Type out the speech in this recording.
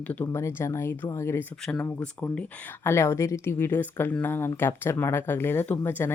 ತುಂಬಾ ಜನ ಇದ್ದರು. ಹಾಗೆ ರಿಸೆಪ್ಷನ್ನ ಮುಗಿಸ್ಕೊಂಡು ಅಲ್ಲಿ ಯಾವುದೇ ರೀತಿ ವೀಡಿಯೋಸ್ಗಳನ್ನ ನಾನು ಕ್ಯಾಪ್ಚರ್ ಮಾಡೋಕ್ಕಾಗಲಿಲ್ಲ. ತುಂಬ ಜನ.